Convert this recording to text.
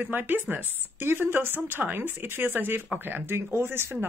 With my business, even though sometimes it feels as if, okay, I'm doing all this for